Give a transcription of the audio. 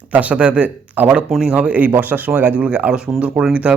তার সাথে সাথে আবারও প্রুনিং হবে। এই বর্ষার সময় গাছগুলোকে আরও সুন্দর করে নিতে হবে।